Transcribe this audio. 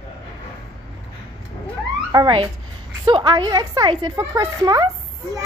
All right. So are you excited for Christmas?